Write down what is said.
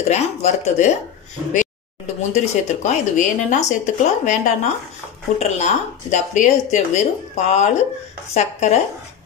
வறுத்தது 2 முந்திரி சேர்த்துருக்கோம். இது வேணும்னா சேர்த்துக்கலாம், வேண்டான்னா விட்டுறலாம். இது அப்படியே வெறும் பால், சர்க்கரை.